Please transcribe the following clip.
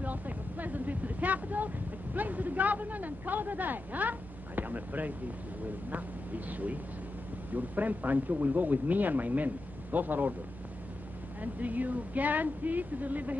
We all take a pleasant trip to the capital, explain to the government, and call it a day, huh? I am afraid this will not be so easy. Your friend Pancho will go with me and my men. Those are orders. And do you guarantee to deliver